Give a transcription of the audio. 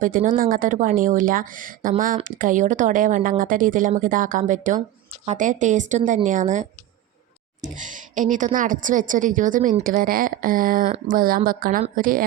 അപ്പോൾ ഇതിനൊന്നും അങ്ങനത്തെ ഒരു പണിയുമില്ല. നമ്മൾ കൈയോട് തൊടേ വേണ്ട, അങ്ങനത്തെ രീതിയിൽ നമുക്കിതാക്കാൻ പറ്റും. അതേ ടേസ്റ്റും തന്നെയാണ്. ഇനി ഇതൊന്ന് അടച്ച് വെച്ചൊരു 20 മിനിറ്റ് വരെ വേകാൻ വെക്കണം. ഒരു